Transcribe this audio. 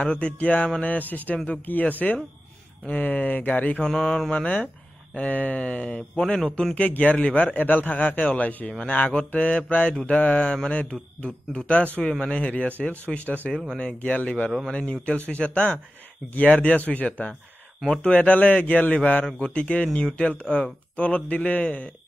আৰু তেতিয়া মানে চিষ্টেমটো কি আছিল, গাড়ীখনৰ মানে পোনে নতুনকৈ গিয়াৰ লিভাৰ এডাল থকাকৈ ওলাইছে। মানে আগতে প্ৰায় দুটা, মানে দুটা মানে হেৰি আছিল, চুইচ আছিল, মানে গিয়াৰ লিভাৰৰ, মানে নিউট্ৰেল চুইচ এটা, গিয়াৰ দিয়া চুইচ এটা। মোৰতো এডালে গিয়াৰ লিভাৰ, গতিকে নিউট্ৰেল তলত দিলে।